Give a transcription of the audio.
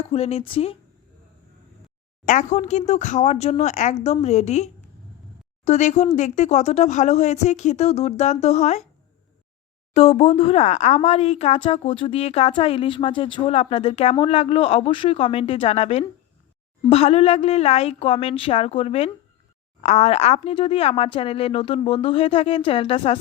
খুলে নিচ্ছি। এখন কিন্তু খাওয়ার জন্য একদম রেডি। তো দেখুন, দেখতে কতটা ভালো হয়েছে, খেতেও দুর্দান্ত হয়। তো বন্ধুরা, আমার এই কাঁচা কচু দিয়ে কাঁচা ইলিশ মাছের ঝোল আপনাদের কেমন লাগলো অবশ্যই কমেন্টে জানাবেন। ভালো লাগলে like, comment, share করবেন। আর আপনি যদি আমার চ্যানেলে নতুন বন্ধু হয়ে থাকেন, চ্যানেলটা